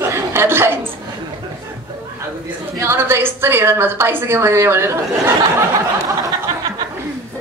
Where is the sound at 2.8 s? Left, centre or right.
Right.